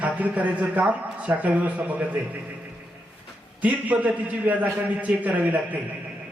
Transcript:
खात्री करायचं काम शाखा व्यवस्थापकाचं आहे. तीन पद्धतीची व्याज आकारणी चेक करावी लागते.